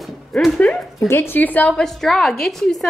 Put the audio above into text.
Get yourself a straw. Get you